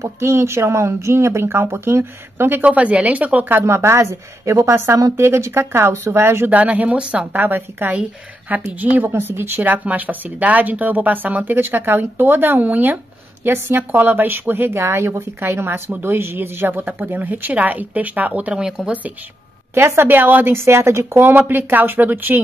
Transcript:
Pouquinho, tirar uma ondinha, brincar um pouquinho. Então, o que que eu vou fazer? Além de ter colocado uma base, eu vou passar manteiga de cacau. Isso vai ajudar na remoção, tá? Vai ficar aí rapidinho, vou conseguir tirar com mais facilidade. Então, eu vou passar manteiga de cacau em toda a unha e assim a cola vai escorregar e eu vou ficar aí no máximo 2 dias e já vou tá podendo retirar e testar outra unha com vocês. Quer saber a ordem certa de como aplicar os produtinhos?